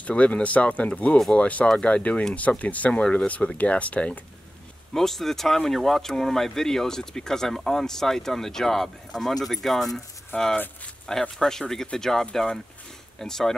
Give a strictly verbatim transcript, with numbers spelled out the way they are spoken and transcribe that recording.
To live in the south end of Louisville, I saw a guy doing something similar to this with a gas tank. Most of the time when you're watching one of my videos, it's because I'm on site on the job. I'm under the gun, uh, I have pressure to get the job done, and so I